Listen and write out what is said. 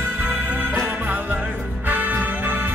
All my life.